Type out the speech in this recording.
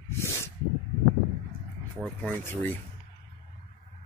4.3.